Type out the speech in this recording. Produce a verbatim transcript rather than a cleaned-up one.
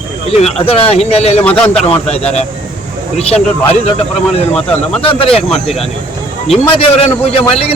ಇಲ್ಲಿ ಅದರ ಹಿನ್ನೆಲೆಯಲ್ಲಿ ಮತಾಂತರ ಮಾಡ್ತಾ ಇದ್ದಾರೆ. ಕ್ರಿಶ್ಚಿಯನ್ರು ಭಾರಿ ದೊಡ್ಡ ಪ್ರಮಾಣದಲ್ಲಿ ಮತಾಂತರ ಮತಾಂತರ ಯಾಕೆ ಮಾಡ್ತೀರಾ ನೀವು? ನಿಮ್ಮ ದೇವರನ್ನು ಪೂಜೆ ಮಾಡಲಿಕ್ಕೆ.